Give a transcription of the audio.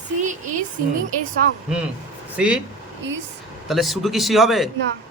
She is singing a song. C is. তাহলে শুধু কি সি হবে? না।